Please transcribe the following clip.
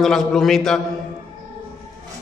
Las plumitas.